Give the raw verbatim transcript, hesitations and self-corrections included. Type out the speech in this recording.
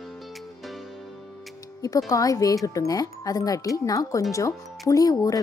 இப்போ காய் வேகட்டுங்க. அதுங்காட்டி நான் கொஞ்சம் புளியை ஊற